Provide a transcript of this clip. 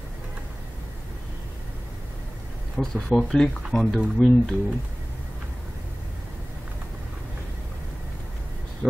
First of all, click on the window.